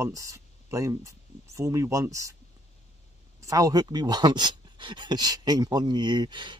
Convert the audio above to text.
Once, blame, fool me once, foul hook me once, shame on you.